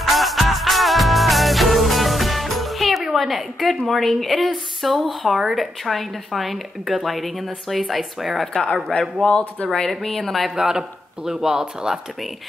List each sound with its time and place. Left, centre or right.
0.0 s music: centre
6.9 s speech: centre
8.9 s speech: centre
10.5 s speech: centre